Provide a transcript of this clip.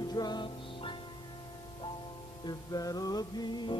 Drops, if that'll appease.